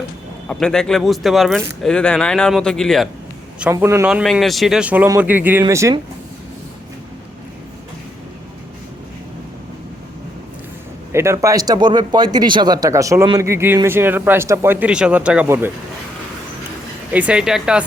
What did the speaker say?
আপনি দেখলে বুঝতে পারবেন। এই যে দেখেন আয়নার মতো ক্লিয়ার, সম্পূর্ণ নন ম্যাগনেট শিটের 16 মুরগির গ্রিল মেশিন। এটার প্রাইসটা পড়বে 35,000 টাকা। 16 মুরগির গ্রিল মেশিন, এটার প্রাইসটা 35,000 টাকা পড়বে। এই সাইডে একটা।